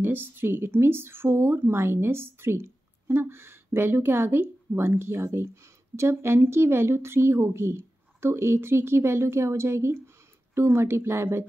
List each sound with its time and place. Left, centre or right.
0.0 s speech: right